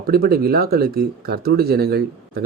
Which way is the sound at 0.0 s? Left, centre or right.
Right.